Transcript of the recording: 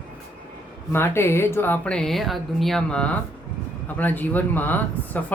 માટે જો આપણે આ દુનિયામાં આપણા જીવનમાં સફળ.